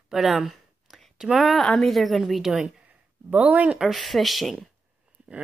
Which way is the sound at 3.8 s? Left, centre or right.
Centre.